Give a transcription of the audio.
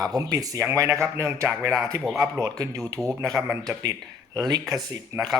ผมปิดเสียงไว้นะครับ เนื่องจากเวลาที่ผมอัปโหลดขึ้น YouTube นะครับ มันจะติดลิขสิทธิ์นะครับ